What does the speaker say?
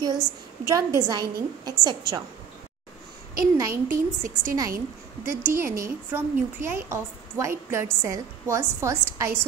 Drug designing, etc. In 1969, the DNA from nuclei of white blood cell was first isolated.